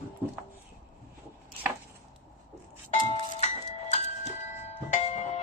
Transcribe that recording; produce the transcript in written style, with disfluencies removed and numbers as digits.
(no speech)